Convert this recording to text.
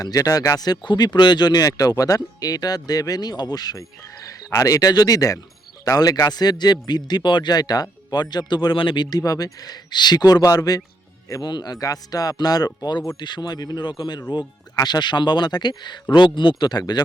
যেটা গাছের খুবই প্রয়োজনীয় একটা উপাদান, এটা দেবেনই অবশ্যই। আর এটা যদি দেন তাহলে গাছের যে বৃদ্ধি পর্যায়টা পর্যাপ্ত পরিমাণে বৃদ্ধি পাবে, শিকড় বাড়বে এবং গাছটা আপনার পরবর্তী সময় বিভিন্ন রকমের রোগ আসার সম্ভাবনা থাকে, রোগ মুক্ত থাকবে।